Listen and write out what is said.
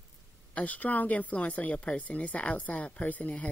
A strong influence on your person. It's an outside person that has